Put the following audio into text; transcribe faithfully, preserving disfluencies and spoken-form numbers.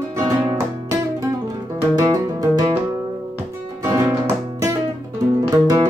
(no speech)